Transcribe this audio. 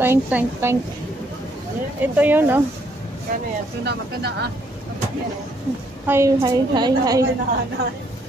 Toink, toink, toink. Ito yun, oh. Kano yan? Ito na, magkana ah. Hi, hi, hi, hi.